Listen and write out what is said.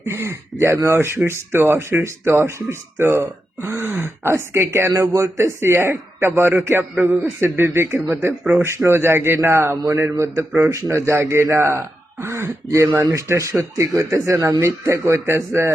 যে আমি অসুস্থ, অসুস্থ, অসুস্থ। আজকে কেন বলতেছি, একটা বারো কি আপনাদের কাছে বিবেকের মধ্যে প্রশ্ন জাগে না, মনের মধ্যে প্রশ্ন জাগে না যে মানুষটা সত্যি কইতেছে না মিথ্যা কইতেছে?